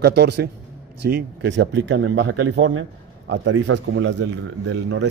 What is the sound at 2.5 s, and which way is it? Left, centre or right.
Speech, right.